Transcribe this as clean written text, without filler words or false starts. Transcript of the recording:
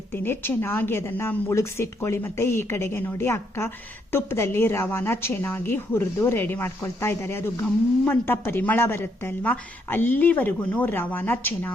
ಚೆನ್ನಾಗಿ ಅದನ್ನು ಮುಳುಗಿಸಿಟ್ಕೊಳ್ಳಿ. ಮತ್ತು ಈ ಕಡೆಗೆ ನೋಡಿ, ಅಕ್ಕ ತುಪ್ಪದಲ್ಲಿ ರವಾನ ಚೆನ್ನಾಗಿ ಹುರಿದು ರೆಡಿ ಮಾಡ್ಕೊಳ್ತಾ ಇದ್ದಾರೆ. ಅದು ಘಮ್ಮಂತ ಪರಿಮಳ ಬರುತ್ತೆ ಅಲ್ವಾ, ಅಲ್ಲಿವರೆಗೂ ರವಾನ ಚೆನ್ನಾಗಿ.